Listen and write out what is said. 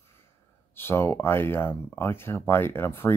So I take a bite, and I'm freezing.